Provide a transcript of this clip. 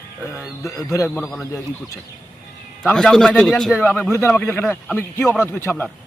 ধরে মনে করেন যে ই করছে। তা আমি ভরে দেন আমাকে জেলখানে, আমি কি অপরাধ করছি আপনার?